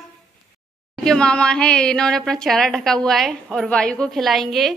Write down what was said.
के मामा हैं, इन्होंने अपना चेहरा ढका हुआ है और वायु को खिलाएंगे।